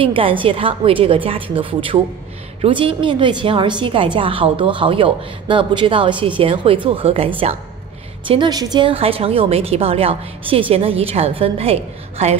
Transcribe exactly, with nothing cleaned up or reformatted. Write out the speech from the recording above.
并感谢他为这个家庭的付出。如今面对前儿媳改嫁好多好友，那不知道谢贤会作何感想？前段时间还常有媒体爆料谢贤的遗产分配，还。